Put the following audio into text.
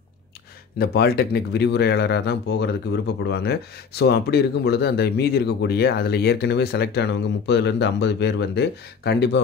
இந்த பாலிடெக்னிக் விரிவுரையாளராக தான் போகிறதுக்கு விருப்பப்படுவாங்க. ஸோ அப்படி இருக்கும் பொழுது அந்த மீதி இருக்கக்கூடிய அதில் ஏற்கனவே செலக்ட் ஆனவங்க 30லேருந்து 50 பேர் வந்து கண்டிப்பாக.